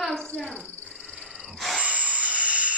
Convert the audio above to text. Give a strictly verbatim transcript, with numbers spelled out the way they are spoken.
Всем.